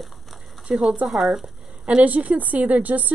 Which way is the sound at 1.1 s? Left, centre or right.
Centre.